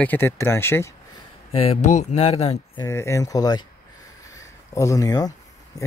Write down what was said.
Hareket ettiren şey. Bu nereden en kolay alınıyor?